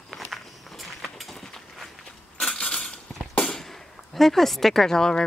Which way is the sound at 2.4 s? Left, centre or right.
Centre.